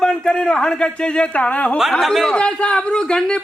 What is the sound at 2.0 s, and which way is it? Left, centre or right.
Speech, centre.